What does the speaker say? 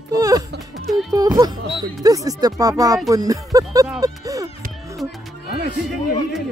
This is the Papa Pun.